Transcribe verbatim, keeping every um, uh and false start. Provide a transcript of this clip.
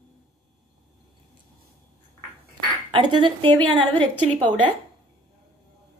அடுத்தது தேவையான அளவு red chilli powder.